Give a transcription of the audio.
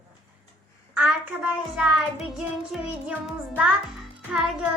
Arkadaşlar, bugünkü videomuzda Karagöz.